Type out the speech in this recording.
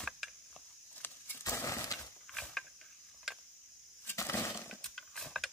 (no speech)